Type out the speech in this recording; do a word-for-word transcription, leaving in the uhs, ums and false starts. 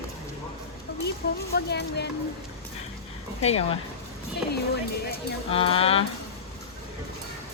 หวีผมบ่แยงเวียน เพลงอย่างวะ ไม่อยู่อันนี้ อ๋อ